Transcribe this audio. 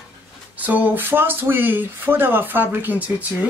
So first we fold our fabric into two.